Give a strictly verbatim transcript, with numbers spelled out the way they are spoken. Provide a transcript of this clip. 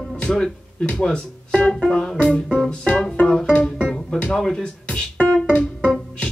So it, it was sol, fa, re, do, sol, fa, re, do. But now it is.